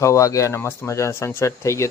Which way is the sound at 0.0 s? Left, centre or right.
Left.